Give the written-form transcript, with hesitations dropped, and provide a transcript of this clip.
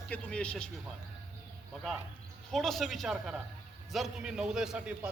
तुम्ही यशस्वी व्हाल. बघा, थोडंसं विचार करा. जर तुम्ही नवोदयसाठी.